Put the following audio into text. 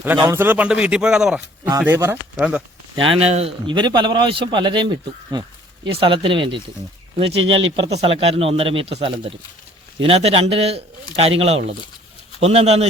അല്ല, കൗൺസിലർ പണ്ട് വീട്ടിൽ പോയ കഥ പറ. അതേ പറ. അതെന്താ? ഞാൻ ഇവര് പല പ്രാവശ്യം പലരെയും വിട്ടു ഈ സ്ഥലത്തിന് വേണ്ടിയിട്ട്. എന്ന് വെച്ച് കഴിഞ്ഞാൽ ഇപ്പുറത്തെ സ്ഥലക്കാരന് 1.5 മീറ്റർ സ്ഥലം തരും. ഇതിനകത്ത് രണ്ട് കാര്യങ്ങളാണ് ഉള്ളത്. ഒന്നെന്താന്ന്.